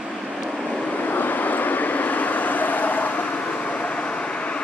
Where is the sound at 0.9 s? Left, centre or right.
Left.